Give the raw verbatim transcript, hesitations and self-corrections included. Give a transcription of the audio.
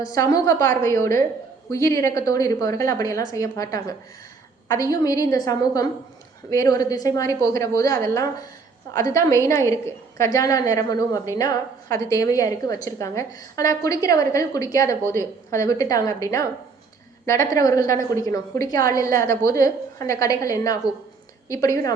சமூக பார்வையோடு உயிர் இரக்கத்தோடு இருப்பவர்கள் அப்படியெல்லாம் செய்ய மாட்டாங்க. அதையும் மீறி இந்த சமூகம் வேறு ஒரு திசை மாறி போகிற போது அதெல்லாம் அதுதான் மெயினாக இருக்குது. கஜானா நிரம்பணும் அப்படின்னா அது தேவையாக இருக்குது, வச்சுருக்காங்க. ஆனால் குடிக்கிறவர்கள் குடிக்காத போது அதை விட்டுட்டாங்க அப்படின்னா நடத்துகிறவர்கள் தானே குடிக்கணும். குடிக்க ஆள் இல்லாத போது அந்த கடைகள் என்ன ஆகும்? இப்படியும் நாம்.